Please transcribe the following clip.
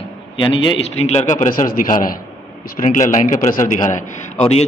यानी ये स्प्रिंकलर का प्रेशर दिखा रहा है, स्प्रिंकलर लाइन का प्रेशर दिखा रहा है। और ये।